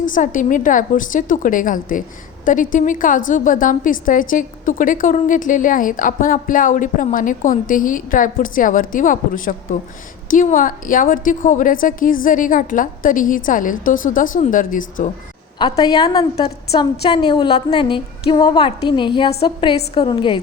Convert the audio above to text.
साठी मी ड्रायफ्रूट्सचे तुकडे घालते. तर इथे मी काजू, बदाम, पिस्ता याचे तुकडे करून घेतलेले आहेत. आपण आपल्या आवडीप्रमाणे कोणतेही ड्रायफ्रूट्स यावरती वापरू शकतो किंवा यावरती खोबऱ्याचा किस जरी घातला तरीही चालेल, तो सुद्धा सुंदर दिसतो. आता यानंतर चमच्याने, उलातण्याने किंवा वाटीने हे असं प्रेस करून घ्यायचं.